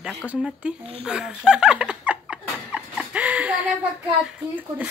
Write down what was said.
Akkasumatti. Kana fakkaatti kun.